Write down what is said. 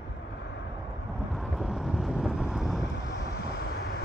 (no speech)